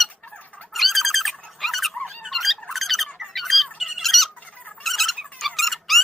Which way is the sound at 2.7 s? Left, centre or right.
Centre.